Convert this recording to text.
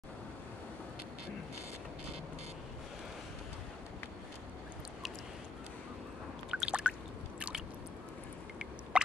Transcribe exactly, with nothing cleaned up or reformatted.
(no speech)